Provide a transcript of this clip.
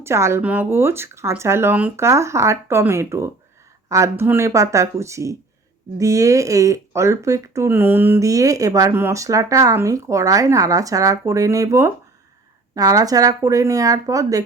চালমগজ, কাঁচা লঙ্কা আর টমেটো আর ধনে পাতা কুচি দিয়ে এই অল্প একটু নুন দিয়ে এবার মশলাটা আমি কড়ায় নাড়াচাড়া করে নেব। নাড়াচাড়া করে নেওয়ার পর।